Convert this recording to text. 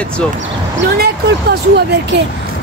Non è colpa sua perché.